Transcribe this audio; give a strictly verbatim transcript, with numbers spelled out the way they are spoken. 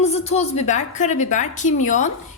Kırmızı toz biber, karabiber, kimyon,